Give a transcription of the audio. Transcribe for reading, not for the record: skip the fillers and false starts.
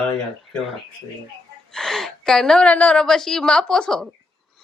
કેવા છે. કાંઈ નવરા નવરા બસ ઈ માપો છો.